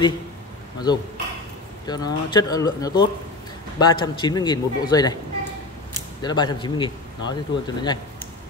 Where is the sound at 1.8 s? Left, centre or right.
Centre.